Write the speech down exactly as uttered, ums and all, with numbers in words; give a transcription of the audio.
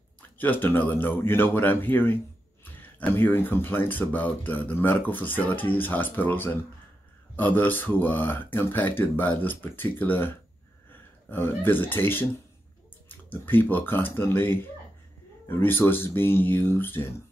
Just another note, you know what I'm hearing? I'm hearing complaints about uh, the medical facilities, hospitals, and others who are impacted by this particular uh, visitation. The people are constantly, resources being used and